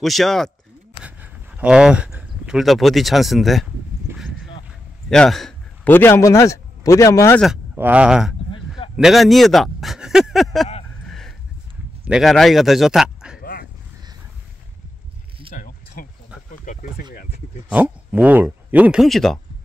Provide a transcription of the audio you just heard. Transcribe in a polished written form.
Good shot. 둘 다 버디 찬스인데. 야, 버디 한번 하자. 버디 한번 하자. 와, 내가 니어다. 내가 라이가 더 좋다. 진짜요? 저 보니까 그런 생각이 안 드는데. 어? 뭘? 여긴 평지다.